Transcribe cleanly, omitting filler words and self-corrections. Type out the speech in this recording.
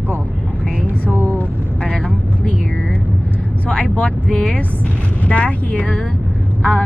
Ko. Okay? So, para lang clear. So, I bought this dahil